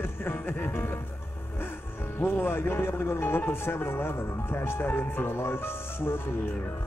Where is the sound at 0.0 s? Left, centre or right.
Left.